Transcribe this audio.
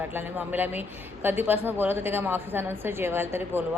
वाटलं. आणि मम्मीला मी कधीपासून बोलत होते का मावशीचा नंतर जेवायला तरी बोलवा.